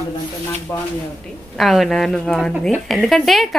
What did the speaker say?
నాకు బాగుంది కాబట్టి. అవునవును బాగుంది. ఎందుకంటే.